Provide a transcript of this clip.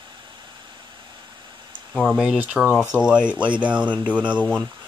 Or I may just turn off the light, lay down, and do another one.